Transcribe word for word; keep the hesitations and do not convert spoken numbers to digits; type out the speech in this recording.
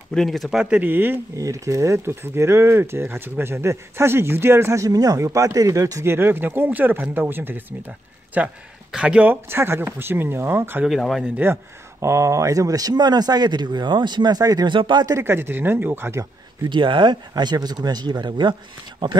우리님께서 배터리 이렇게 또 두 개를 이제 같이 구매하셨는데, 사실 유디알을 사시면요, 이 배터리를 두 개를 그냥 공짜로 받는다고 보시면 되겠습니다. 자, 가격, 차 가격 보시면요, 가격이 나와 있는데요. 어, 예전보다 십만 원 싸게 드리고요. 십만 원 싸게 드리면서 배터리까지 드리는 요 가격, 유디알 아시아에서 구매하시기 바라고요. 어,